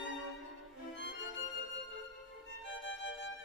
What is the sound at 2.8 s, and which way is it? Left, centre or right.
Violin, left.